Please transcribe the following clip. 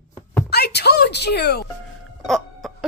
I told you!